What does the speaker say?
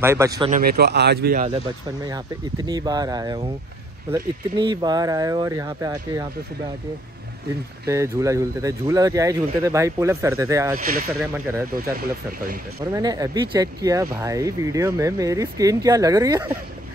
भाई बचपन में मेरे को आज भी याद है, बचपन में यहाँ पे इतनी बार आया हूँ, मतलब इतनी बार आया हूँ और यहाँ पे आके, यहाँ पे सुबह आके इन पे झूला झूलते थे, झूला क्या ही झूलते थे भाई, पुलअप्स करते थे। आज पुलअप्स करने का मन कर रहा है, 2-4 पुलअप्स करता हूँ इन पे। और मैंने अभी चेक किया भाई वीडियो में मेरी स्किन क्या लग रही है।